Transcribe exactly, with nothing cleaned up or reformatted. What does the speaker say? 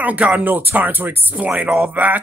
I don't got no time to explain all that.